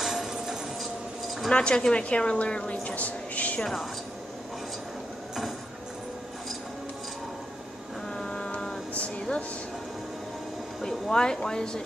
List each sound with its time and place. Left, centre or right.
0.0 s music: centre
1.5 s a woman's voice: left
8.2 s a sound: left
10.8 s speech: centre